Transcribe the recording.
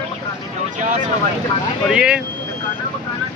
और ये?